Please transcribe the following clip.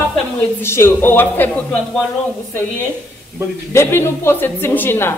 Pa fè m redi cheri. Oh, w ap fè prank lan twò long, ou serye? Depi nou poste Team Gina.